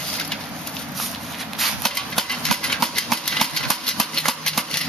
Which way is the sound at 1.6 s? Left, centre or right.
Centre.